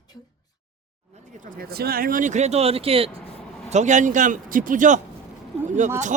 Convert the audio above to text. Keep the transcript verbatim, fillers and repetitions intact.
지금 할머니 그래도 이렇게 저기 하니까 기쁘죠? 저.